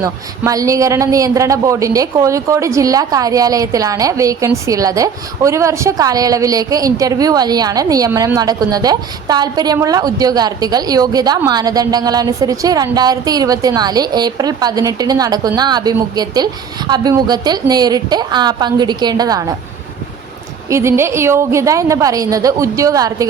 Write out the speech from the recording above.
മലിനീകരണ നിയന്ത്രണ ബോർഡിന്റെ കോഴിക്കോട് ജില്ലാ കാര്യാലയത്തിലാണ് വേക്കൻസി ഉള്ളത്. ഒരു വർഷ കാലയളവിലേക്ക് ഇന്റർവ്യൂ വഴിയാണ് നിയമനം നടക്കുന്നത്. താല്പര്യമുള്ള ഉദ്യോഗാർത്ഥികൾ യോഗ്യതാ മാനദണ്ഡങ്ങളനുസരിച്ച് 2024 ഏപ്രിൽ 18-ന് നടക്കുന്ന അഭിമുഖത്തിൽ നേരിട്ട് പങ്കെടുക്കേണ്ടതാണ്. ഇതിന്റെ യോഗ്യത എന്ന് പറയുന്നത് ഉദ്യോഗാർത്ഥികൾ.